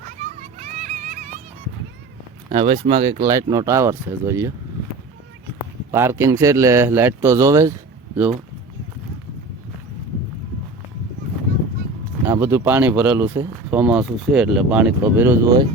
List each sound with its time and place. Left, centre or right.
0.6 s a sound: centre
2.5 s speech: centre
5.9 s speech: centre
12.2 s speech: centre